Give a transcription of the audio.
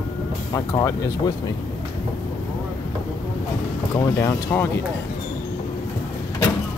My cart is with me. Going down Target.